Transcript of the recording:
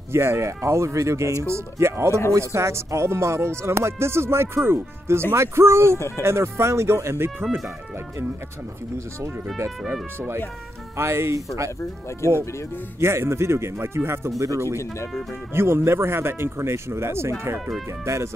Yeah, all the video games. Cool, yeah, all the voice packs, all the models, and I'm like, this is my crew. This is my crew, and they're finally going, and they permadie. Like in XCOM, if you lose a soldier, they're dead forever. So like, yeah. Forever? Like in the video game? Yeah, in the video game. Like you have to literally. Like you can never bring it back. You will never have that incarnation of that same character again. That is